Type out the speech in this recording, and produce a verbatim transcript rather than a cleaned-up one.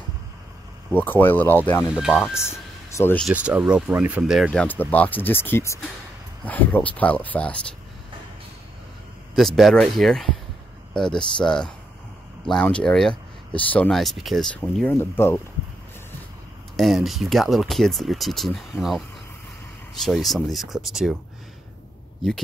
We'll coil it all down in the box. So there's just a rope running from there down to the box. It just keeps ropes pile up fast. This bed right here, uh, this, uh, lounge area is so nice because when you're on the boat and you've got little kids that you're teaching, and I'll show you some of these clips too, you can